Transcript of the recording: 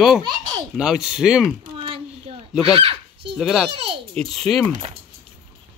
Go. Now it's swim. Come on, do it. Look at that. It's swim.